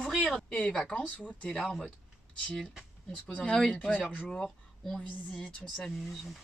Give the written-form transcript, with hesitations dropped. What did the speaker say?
Et vacances où t'es là en mode chill, on se pose dans une ville plusieurs jours, on visite, on s'amuse.